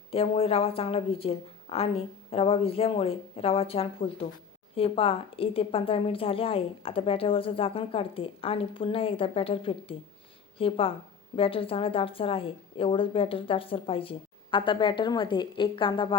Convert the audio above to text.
त्यामुळे रवा चांगला भिजेल आणि रवा भिजल्यामुळे रवा छान फुलतो. हे पहा, इथे 15 मिनिट झाले आहे. आता बॅटरवरचं झाकण काढते आणि पुन्हा एकदा बॅटर फेटते. हे पहा, बॅटर चांगलं दाटसर आहे. एवढंच बॅटर दाटसर पाहिजे. आता बॅटरमध्ये एक कांदा.